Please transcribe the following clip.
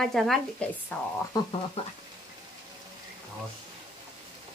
Jangan gak iso. Kaos.